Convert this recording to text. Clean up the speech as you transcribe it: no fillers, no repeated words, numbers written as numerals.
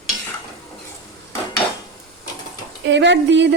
এবার দিয়ে